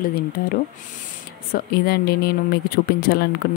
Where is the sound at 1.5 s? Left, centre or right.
Left.